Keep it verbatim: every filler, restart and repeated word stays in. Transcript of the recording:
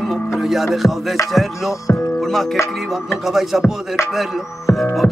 Pero ya ha dejado de serlo. Por más que escriba, nunca vais a poder verlo.